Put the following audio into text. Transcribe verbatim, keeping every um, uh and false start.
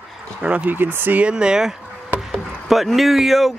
I don't know if you can see in there, but new yoke.